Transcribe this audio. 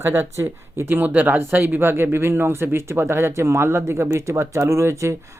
যাচ্ছে। ইতিমধ্যে রাজশাহী বিভাগে বিভিন্ন অংশে বৃষ্টিপাত দেখা যাচ্ছে। মালদার দিকে বৃষ্টিপাত চালু রয়েছে।